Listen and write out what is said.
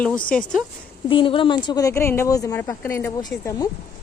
Loose చేస్తూ దీన్ని కూడా మంచి ఒక దగ్గర ఎండబోద్దాం, మన పక్కన ఎండబోసేద్దాము.